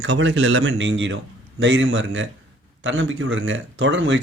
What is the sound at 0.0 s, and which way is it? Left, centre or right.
Speech, right.